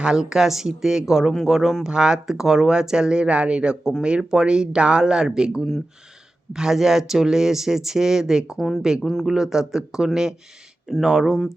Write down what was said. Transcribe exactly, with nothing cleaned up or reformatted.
হালকা শীতে গরম গরম ভাত ঘরোয়া চালের আর এরকম। এরপরেই ডাল আর বেগুন ভাজা চলে এসেছে। দেখুন, বেগুনগুলো ততক্ষণে নরম।